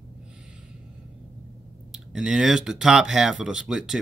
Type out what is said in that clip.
And then there's the top half of the split tip